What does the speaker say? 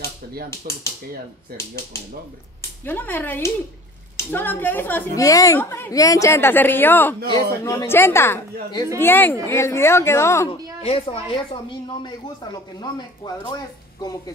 Estás peleando solo porque ella se rió con el hombre. Yo no me reí. Solo que hizo así. Bien, bien, Chenta, se rió. Eso no me Chenta, bien, en el video quedó. No, eso a mí no me gusta. Lo que no me cuadró es como que